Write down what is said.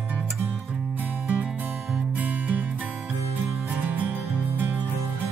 (no speech)